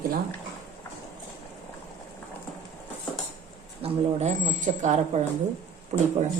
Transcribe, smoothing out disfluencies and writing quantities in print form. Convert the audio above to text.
நம்மளோட மொச்ச காரக்குழம்பு, புளிக்குழம்பு.